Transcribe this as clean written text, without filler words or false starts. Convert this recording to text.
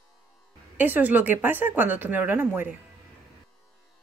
Eso es lo que pasa cuando tu neurona muere.